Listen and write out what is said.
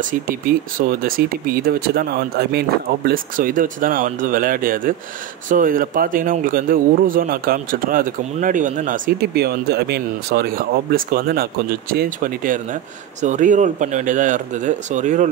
CDP. So இந்த CDP இதை வச்சு தான் நான் வந்து, ஐ மீன் ஆப்லிஸ்க். ஸோ இதை வச்சு தான் நான் வந்து விளையாடியது. ஸோ இதில் பார்த்தீங்கன்னா உங்களுக்கு வந்து உருசோ நான் காமிச்சிட்றேன். அதுக்கு முன்னாடி வந்து நான் சிடிபியை வந்து, ஐ மீன் சாரி, ஆப்லிஸ்க்கு வந்து நான் கொஞ்சம் சேஞ்ச் பண்ணிகிட்டே இருந்தேன். ஸோ ரீரோல் பண்ண வேண்டியதாக இருந்தது. So reroll.